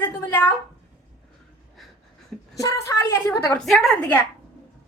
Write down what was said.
তুমি লাও। সারা সারি আসি কথা করছে, দিকে।